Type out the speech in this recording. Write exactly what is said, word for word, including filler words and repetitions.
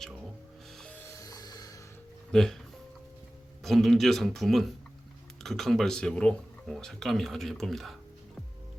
네, 본둥지의 상품은 극황발색으로 색감이 아주 예쁩니다.